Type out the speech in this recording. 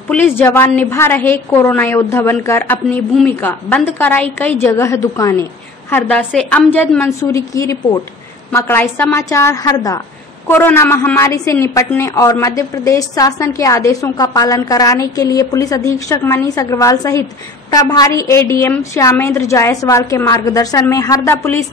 Police जवान निभा रहे कोरोना योद्धा बनकर अपनी भूमिका, बंद कराई कई जगह दुकानें। हरदा से अमजद मंसूरी की रिपोर्ट। मकड़ाई समाचार हरदा। कोरोना महामारी से निपटने और मध्य प्रदेश शासन के आदेशों का पालन कराने के लिए पुलिस अधीक्षक मनीष अग्रवाल सहित प्रभारी एडीएम श्यामेंद्र जायसवाल के मार्गदर्शन में हरदा पुलिस।